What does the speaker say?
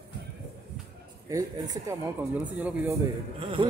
Él se quemó cuando yo le enseñé los videos de.